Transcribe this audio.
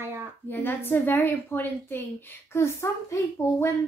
Yeah, that's a very important thing, because some people, when